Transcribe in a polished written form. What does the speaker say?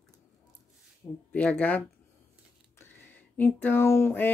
O pH. Então,